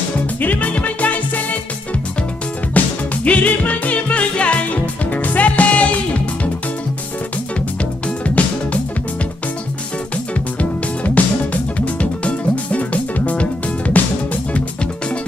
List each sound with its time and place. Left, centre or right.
0.4 s music: left
2.8 s music: left
11.1 s music: left